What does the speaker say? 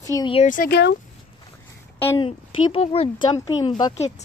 Few years ago, and people were dumping buckets.